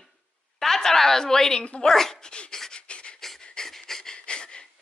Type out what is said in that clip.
That's what I was waiting for.